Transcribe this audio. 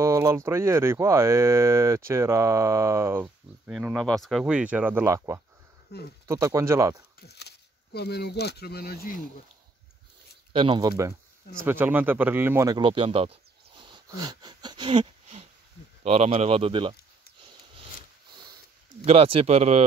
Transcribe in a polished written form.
L'altro ieri qua e c'era in una vasca qui, c'era dell'acqua, tutta congelata. Qua meno 4, meno 5. E non va bene, specialmente per il limone che l'ho piantato. Ora me ne vado di là. Grazie per.